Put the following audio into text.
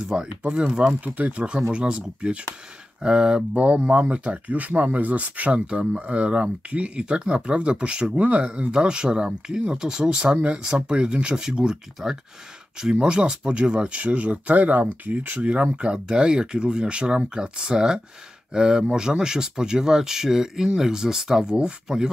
I powiem Wam, tutaj trochę można zgłupieć, bo mamy tak, już mamy ze sprzętem ramki i tak naprawdę poszczególne dalsze ramki, no to są same pojedyncze figurki, tak? Czyli można spodziewać się, że te ramki, czyli ramka D, jak i również ramka C, możemy się spodziewać innych zestawów, ponieważ